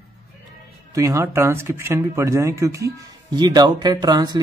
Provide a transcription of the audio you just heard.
तो यहाँ ट्रांसक्रिप्शन भी पढ़ जाएं क्योंकि ये डाउट है।